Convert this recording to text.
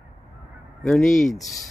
Their needs.